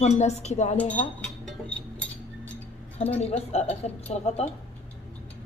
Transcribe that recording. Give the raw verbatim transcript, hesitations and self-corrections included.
الناس كذا عليها. خلوني بس اثبت الغطا.